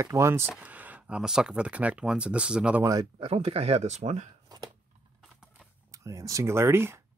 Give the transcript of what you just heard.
Ones. I'm a sucker for the Connect ones, and this is another one. I don't think I had this one. And Singularity.